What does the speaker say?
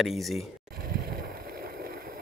Easy.